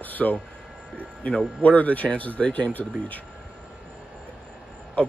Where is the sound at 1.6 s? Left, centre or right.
Left.